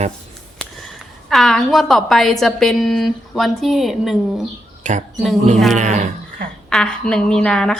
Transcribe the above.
งวดต่อไปจะเป็นวันที่1 ครับ 1มีนา ค่ะ อ่ะ1มีนานะ